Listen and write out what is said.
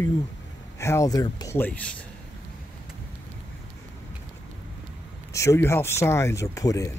You how they're placed. Show you how signs are put in.